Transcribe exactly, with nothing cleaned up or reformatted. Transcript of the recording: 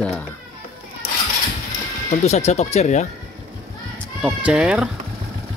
Tentu saja tokcer ya. Tokcer.